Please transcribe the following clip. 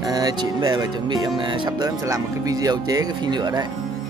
Chuyển về và chuẩn bị em sắp tới em sẽ làm một cái video chế cái phi nhựa đấy.